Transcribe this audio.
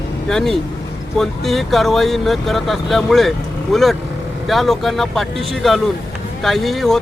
यांनी कोणतीही कारवाई न करत असल्यामुळे उलट त्या लोकांना पाठीशी घालून काहीही होत.